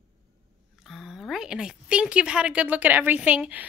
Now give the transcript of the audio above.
All right, and I think you've had a good look at everything.